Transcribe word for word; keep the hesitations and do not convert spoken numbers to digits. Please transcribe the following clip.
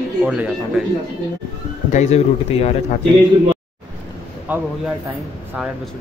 और ले जाता हूँ पहले। गाइस अभी रोटी तैयार है, खाते हैं। तो अब हो गया टाइम साढ़े आठ बज।